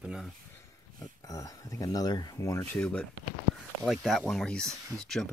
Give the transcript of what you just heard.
And I think another one or two, but I like that one where he's jumping.